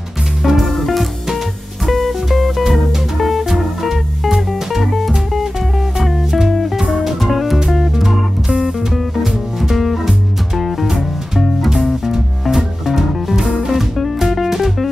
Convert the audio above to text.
(no speech)